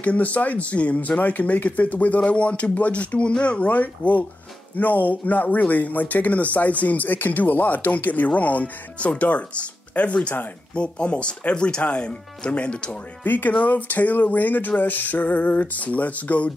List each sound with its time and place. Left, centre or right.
0.0 s speech: left
13.2 s speech: left